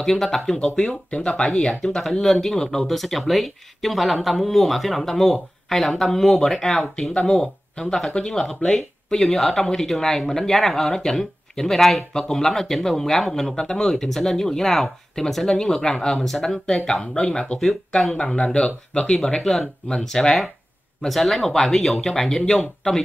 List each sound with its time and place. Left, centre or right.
0.0 s speech: centre
18.1 s speech: left
19.1 s speech: centre